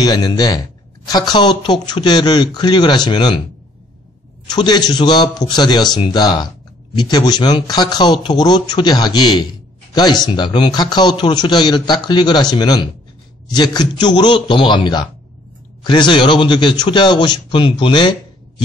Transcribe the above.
있는데 카카오톡 초대를 클릭을 하시면은 초대 주소가 복사되었습니다. 밑에 보시면 카카오톡으로 초대하기가 있습니다. 그러면 카카오톡으로 초대하기를 딱 클릭을 하시면은 이제 그쪽으로 넘어갑니다. 그래서 여러분들께서 초대하고 싶은 분의